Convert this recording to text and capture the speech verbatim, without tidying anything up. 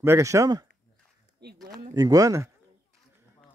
Como é que chama? Iguana. Iguana?